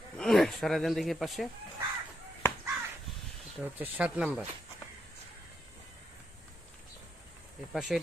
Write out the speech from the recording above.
সরাই দেন দেখি পাশে। এটা হচ্ছে 7 নাম্বার। এ পাশে।